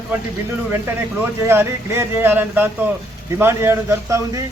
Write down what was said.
బిల్లులు వెంటనే క్లోజ్ చేయాలి, క్లియర్ చేయాలని దాంతో డిమాండ్ చేయడం జరుగుతూ ఉంది.